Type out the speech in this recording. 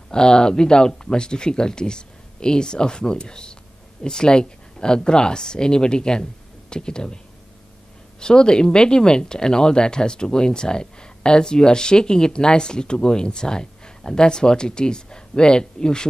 Without much difficulties is of no use. It's like grass, anybody can take it away. So the embodiment and all that has to go inside, as you are shaking it nicely to go inside. And that's what it is, where you should.